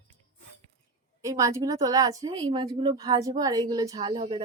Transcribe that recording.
এই মাছগুলো তোলা আছে, এই মাছগুলো ভাজবো আর এইগুলো ঝাল হবে।